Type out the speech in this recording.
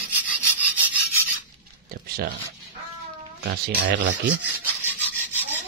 Kita bisa kasih air lagi.